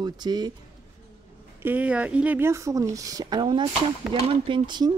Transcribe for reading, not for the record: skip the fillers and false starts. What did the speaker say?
Beauté. Et il est bien fourni. Alors on a, tiens, Diamond Painting.